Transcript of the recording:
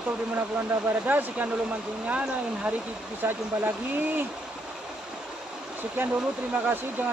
Dimanapun Anda berada, sekian dulu mancingnya. Lain hari kita bisa jumpa lagi. Sekian dulu, terima kasih. Jangan